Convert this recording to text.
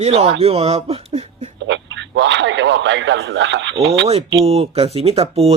ผีหลอกอยู่บ่ครับ ว้าย ก็ว่าไปกันนะ โอ้ย ปู่ก็สิมีแต่ปู่